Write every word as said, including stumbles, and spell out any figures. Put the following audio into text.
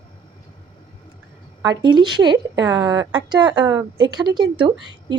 আর ইলিশের একটা এখানে কিন্তু।